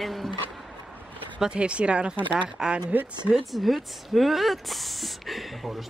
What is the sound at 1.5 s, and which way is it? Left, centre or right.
Speech, right.